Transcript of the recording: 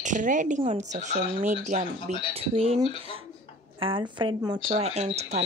Trending on social media between Alfred Mutua and.